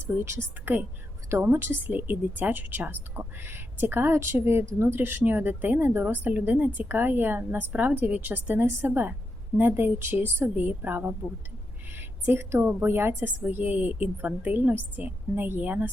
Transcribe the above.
Свої частки, в тому числі і дитячу частку. Тікаючи від внутрішньої дитини, доросла людина тікає насправді від частини себе, не даючи собі права бути. Ті, хто бояться своєї інфантильності, не є.